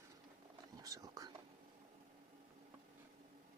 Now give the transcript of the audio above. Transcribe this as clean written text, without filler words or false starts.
Ниусэлк.